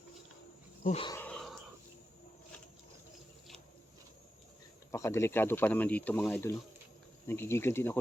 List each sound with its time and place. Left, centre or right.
0.9 s speech: left
1.1 s a sound: centre
4.9 s speech: centre